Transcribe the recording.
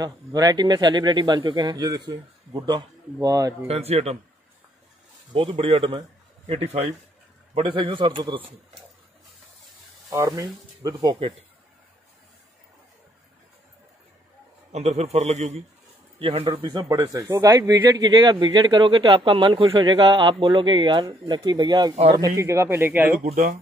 Variety में celebrity बन चुके हैं। ये देखिए गुड्डा, वाह जी, फैंसी आइटम, बहुत ही बढ़िया आइटम है। 85, बड़े साइज में 60, 70, 80। Army with pocket, अंदर फिर फर लगी होगी। ये 100 पीस है बड़े साइज। तो गाइड विजिट कीजिएगा, विजिट करोगे तो आपका मन खुश हो जाएगा। आप बोलोगे यार लकी भैया बहुत अच्छी जगह पे लेके आए हो। गुड्डा।